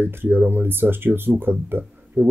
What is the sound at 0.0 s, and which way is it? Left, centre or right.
Speech, right.